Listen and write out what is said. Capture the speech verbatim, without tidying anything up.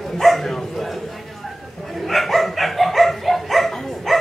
He smells that.